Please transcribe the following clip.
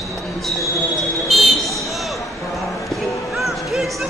Insert please. Rob, Kate, could you please?